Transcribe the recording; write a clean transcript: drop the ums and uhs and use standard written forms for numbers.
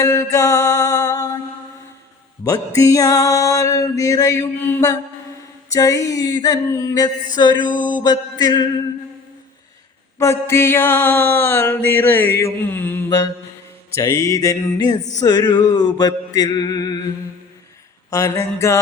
നൽകാൻ ഭക്തിയാൽ നിറയുന്ന ചൈതന്യസ്വരൂപത്തിൽ, ഭക്തിയാൽ നിറയുന്ന ചൈതന്യസ്വരൂപത്തിൽ.